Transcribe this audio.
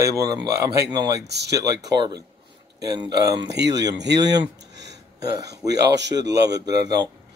And I'm hating on like shit like carbon and helium. Helium, we all should love it, but I don't.